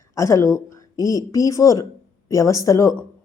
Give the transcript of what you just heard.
అసలు ఈ P4 వ్యవస్థలో.